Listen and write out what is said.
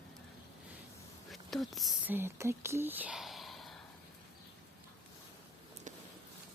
Хто це такий?